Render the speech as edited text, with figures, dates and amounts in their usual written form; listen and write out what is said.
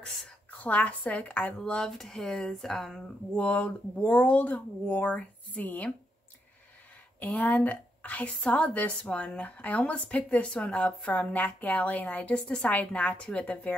Classic. I loved his World War Z. And I saw this one. I almost picked this one up from NetGalley, and I just decided not to at the very